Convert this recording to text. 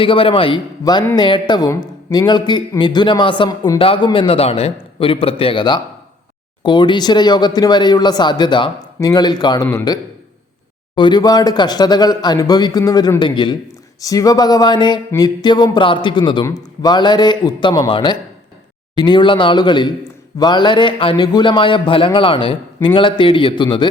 സാമ്പത്തികപരമായി വൻ നേട്ടവും നിങ്ങൾക്ക് മിഥുനമാസം ഉണ്ടാകുമെന്നതാണ് ഒരു പ്രത്യേകത. കോടീശ്വര യോഗത്തിനു വരെയുള്ള സാധ്യത നിങ്ങളിൽ കാണുന്നുണ്ട്. ഒരുപാട് കഷ്ടതകൾ അനുഭവിക്കുന്നവരുണ്ടെങ്കിൽ ശിവഭഗവാനെ നിത്യവും പ്രാർത്ഥിക്കുന്നതും വളരെ ഉത്തമമാണ്. ഇനിയുള്ള നാളുകളിൽ വളരെ അനുകൂലമായ ഫലങ്ങളാണ് നിങ്ങളെ തേടിയെത്തുന്നത്.